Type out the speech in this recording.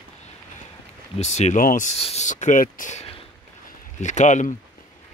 Le silence، السكات، ال calme.